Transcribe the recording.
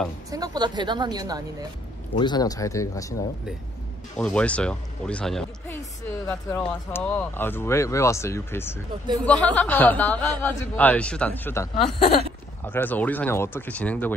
생각보다 대단한 이유는 아니네요. 오리사냥 잘 돼 가시나요? 네. 오늘 뭐 했어요? 오리사냥. 뉴페이스가 들어와서. 아, 왜 왔어요, 뉴페이스? 누가 하나가 나가가지고. 아, 슈단. 아, 그래서 오리사냥 어떻게 진행되고